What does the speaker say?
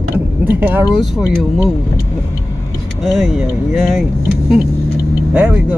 The arrows for you, move. Ay, ay, ay. There we go.